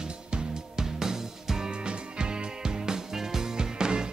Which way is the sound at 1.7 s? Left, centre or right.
Right.